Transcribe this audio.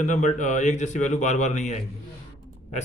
अंदर एक जैसी वैल्यू बार बार नहीं आएगी।